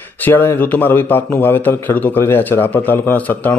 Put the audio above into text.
શિયાળાની ઋતુમાં રવિ પાકનું વાવેતર ખેડૂતો કરી રહ્યા છે. રાપર તાલુકાના 97.